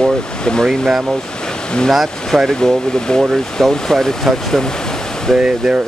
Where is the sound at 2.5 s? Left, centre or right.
Centre.